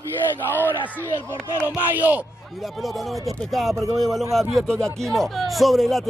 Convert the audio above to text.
Bien, ahora sí el portero Mayo. Y la pelota no mete despejada para que vaya el balón abierto de Aquino sobre el lateral.